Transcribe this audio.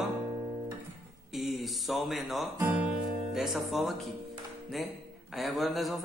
E Sol menor, dessa forma aqui, né? Aí agora nós vamos